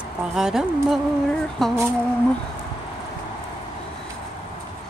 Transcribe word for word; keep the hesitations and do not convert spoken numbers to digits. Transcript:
Bought a motor home.